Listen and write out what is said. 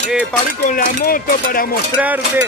Paré con la moto para mostrarte.